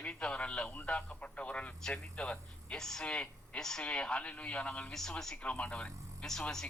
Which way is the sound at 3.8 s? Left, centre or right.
Left.